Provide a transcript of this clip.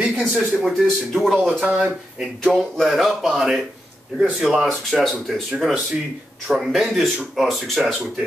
Be consistent with this and do it all the time and don't let up on it. You're going to see a lot of success with this. You're going to see tremendous success with this.